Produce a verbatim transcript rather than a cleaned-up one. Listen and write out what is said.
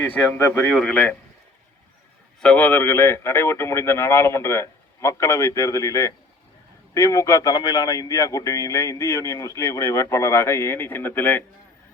சேர்ந்த பெரியவர்களே, சகோதரர்களே, நடைபெற்று முடிந்த நாடாளுமன்ற மக்களவை தேர்தலிலே திமுக தலைமையிலான இந்தியா கூட்டணியிலே இந்திய யூனியன் முஸ்லீம் லீக்குடைய வேட்பாளராக ஏணி சின்னத்திலே.